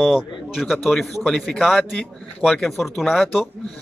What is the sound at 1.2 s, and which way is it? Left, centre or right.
Speech, centre.